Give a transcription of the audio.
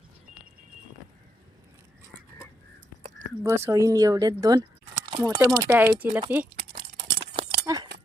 बस होईन एवढे दोन मोठे मोठे आहे चिलापी.